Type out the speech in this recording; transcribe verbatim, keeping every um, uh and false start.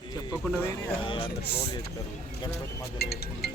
చెప్పకుండా. అందరు ట్రోల్ చేస్తారు గణపతి మధ్యలో పెట్టుకున్నారు.